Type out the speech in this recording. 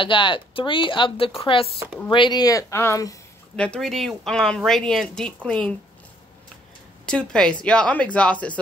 I got 3 of the Crest Radiant, the 3D Radiant Deep Clean toothpaste. Y'all, I'm exhausted, so.